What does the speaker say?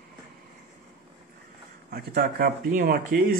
Aqui tá a capinha, uma case.